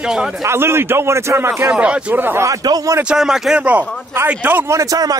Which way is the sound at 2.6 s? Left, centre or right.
Right.